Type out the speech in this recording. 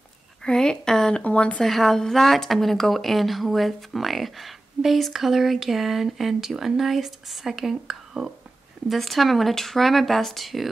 Right, and once I have that, I'm gonna go in with my base color again and do a nice second coat. This time I'm gonna try my best to